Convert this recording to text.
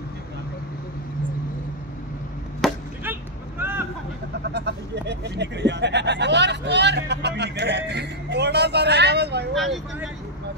थोड़ा सा रहेगा बस भाई।